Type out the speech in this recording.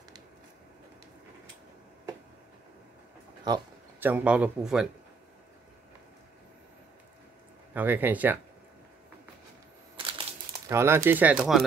好，酱包的部分，好，可以看一下。好，那接下来的话呢，